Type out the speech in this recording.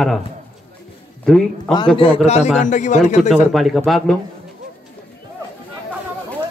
2 अङ्कको अग्रतामा गलकुट नगरपालिका बागलुङ।